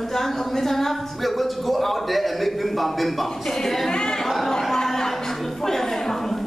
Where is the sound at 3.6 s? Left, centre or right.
Centre.